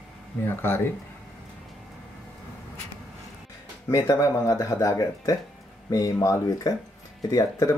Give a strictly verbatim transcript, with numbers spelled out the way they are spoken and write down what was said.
මේ ආකාරයෙන්. මේ තමයි මම අද හදාගත්ත මේ මාළු එක. ඉතින් ඇත්තටම.